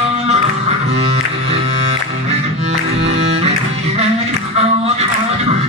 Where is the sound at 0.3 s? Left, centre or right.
Centre.